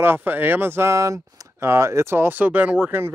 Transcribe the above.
Off of Amazon. It's also been working.